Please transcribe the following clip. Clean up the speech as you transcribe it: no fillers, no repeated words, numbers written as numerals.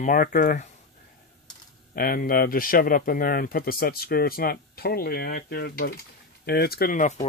Marker and just shove it up in there and put the set screw. It's not totally accurate, but it's good enough.